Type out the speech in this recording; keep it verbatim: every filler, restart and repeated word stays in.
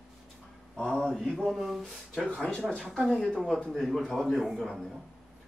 아, 이거는 제가 강의 시간에 잠깐 얘기했던 것 같은데 이걸 답안지에 옮겨놨네요.